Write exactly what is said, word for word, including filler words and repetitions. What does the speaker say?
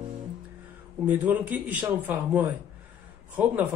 Умедворам, ки ишам фаҳмоай. Хоб.